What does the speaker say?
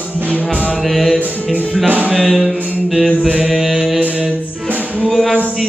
Die Halle in Flammen gesetzt. Du hast die